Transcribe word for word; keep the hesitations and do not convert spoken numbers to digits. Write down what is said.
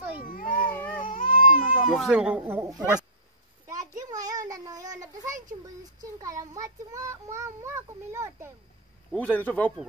Yofuse. Daddy, mwayonda noyonda besani chimbuzi chinkala mwati mwa mwa mwako milote. Uza niso vaupu.